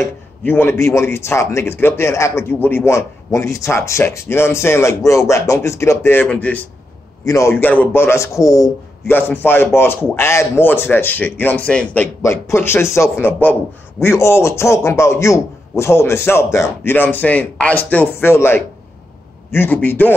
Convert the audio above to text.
You want to be one of these top niggas. Get up there and act like you really want one of these top checks. You know what I'm saying? Like real rap. Don't just get up there and just, you know, you got a rebuttal. That's cool. You got some fireballs, cool. Add more to that shit. You know what I'm saying? Like put yourself in a bubble. We always talking about you was holding yourself down. You know what I'm saying? I still feel like you could be doing